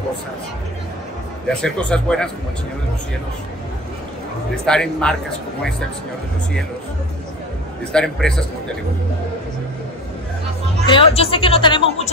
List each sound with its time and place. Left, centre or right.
1.5 s speech: centre
4.6 s speech: centre
7.9 s speech: centre
10.9 s speech: centre